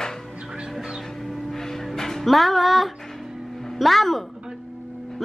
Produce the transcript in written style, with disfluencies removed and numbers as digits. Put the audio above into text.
Mama. Mama.